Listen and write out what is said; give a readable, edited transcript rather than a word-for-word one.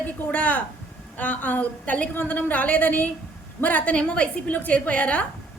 కూడా తల్లికి వందనం రాలేదని, మరి అతనేమో వైసీపీలోకి చేరిపోయారా?